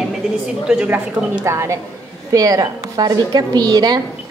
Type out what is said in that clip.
dell'Istituto Geografico Militare, per farvi capire.